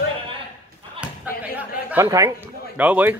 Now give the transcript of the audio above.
Văn Khánh đấu với.